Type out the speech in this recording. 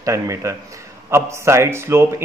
10 metre. अब side slope.